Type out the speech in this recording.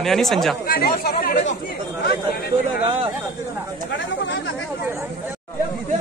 आणि संजा.